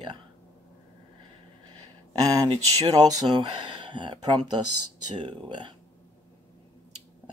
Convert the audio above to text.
And it should also prompt us to